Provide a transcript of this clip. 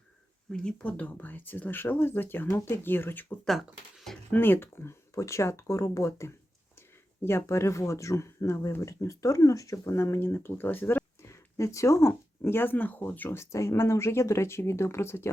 Мені подобається. Залишилось затягнути дірочку. Так, нитку початку роботи я переводжу на виворітню сторону, щоб вона мені не плуталася. Зараз для цього я знаходжу ось цей. У мене вже є, до речі, відео про затягування.